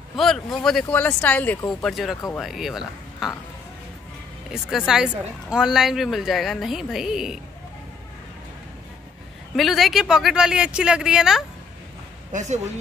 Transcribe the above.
वो देखो वाला स्टाइल देखो, ऊपर जो रखा हुआ है ये वाला। हाँ, इसका साइज ऑनलाइन भी मिल जाएगा। नहीं भाई मिलू, देखिए पॉकेट वाली अच्छी लग रही है ना। पैसे वही।